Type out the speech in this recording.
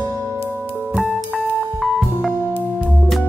(no speech)